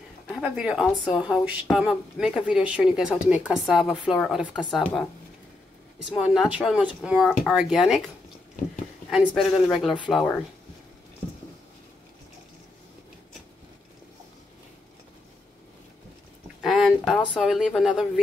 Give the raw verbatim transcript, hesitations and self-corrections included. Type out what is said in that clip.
I have a video also how I'm gonna make a video showing you guys how to make cassava flour out of cassava. It's more natural, much more organic, and it's better than the regular flour. And also I will leave another video.